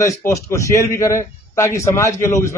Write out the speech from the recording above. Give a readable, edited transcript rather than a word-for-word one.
इस पोस्ट को शेयर भी करें ताकि समाज के लोग इसमें।